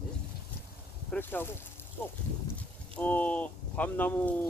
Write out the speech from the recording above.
그렇게 하고 또 밤나무.